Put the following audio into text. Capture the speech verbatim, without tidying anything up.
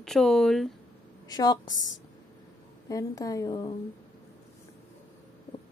Chol. Shocks. Meron tayong